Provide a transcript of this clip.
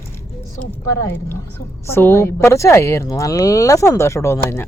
സൂപ്പറായിരുന്നു. സൂപ്പർ ചായയായിരുന്നു. നല്ല സന്തോഷം ഇവിടെ വന്നു കഴിഞ്ഞാൽ.